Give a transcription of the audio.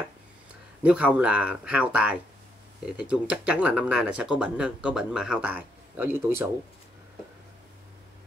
Nếu không là hao tài thì thầy Trung chắc chắn là năm nay là sẽ có bệnh hơn, có bệnh mà hao tài đối với tuổi Sửu.